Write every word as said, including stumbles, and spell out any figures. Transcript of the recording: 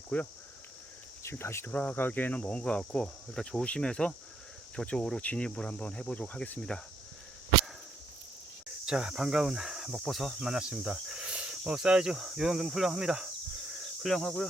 있고요. 지금 다시 돌아가기에는 먼 것 같고 일단 조심해서 저쪽으로 진입을 한번 해보도록 하겠습니다. 자, 반가운 먹버섯 만났습니다. 뭐 사이즈 요 정도면 훌륭합니다. 훌륭하고요.